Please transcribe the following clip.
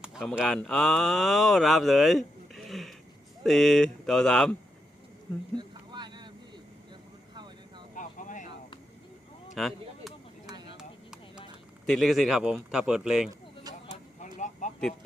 กรรมการอ้าวรับเลย4-3 ฮะ ติดลิขสิทธิ์ครับผม ถ้าเปิดเพลง ติด